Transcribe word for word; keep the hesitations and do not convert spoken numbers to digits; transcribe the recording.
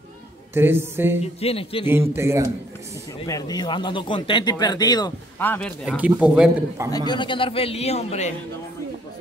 trece ¿Quién es? ¿Quién es? Integrantes. Perdido, ando, ando contento y perdido. Ah, verde. Ah. Equipo verde, Hay que uno que andar feliz, hombre.